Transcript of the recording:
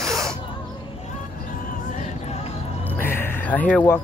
I hear walking.